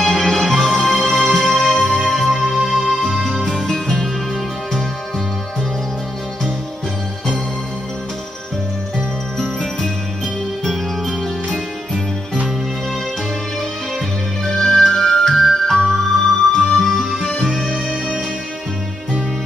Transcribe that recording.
(no speech)